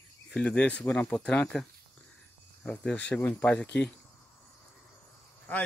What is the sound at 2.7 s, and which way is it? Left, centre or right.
Speech, centre.